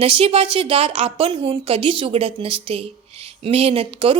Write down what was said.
नशिबाचे दार आपणहून कधीच उघडत नसते. मेहनत करून.